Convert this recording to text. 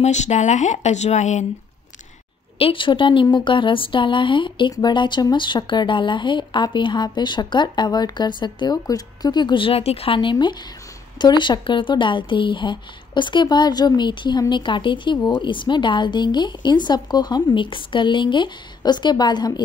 चम्मच डाला है अजवाइन, एक छोटा नींबू का रस डाला है, एक बड़ा चम्मच शक्कर डाला है। आप यहाँ पे शक्कर अवॉइड कर सकते हो क्योंकि गुजराती खाने में थोड़ी शक्कर तो डालते ही है। उसके बाद जो मेथी हमने काटी थी वो इसमें डाल देंगे। इन सबको हम मिक्स कर लेंगे। उसके बाद हम